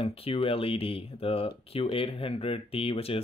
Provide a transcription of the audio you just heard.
And QLED, the Q800T, which is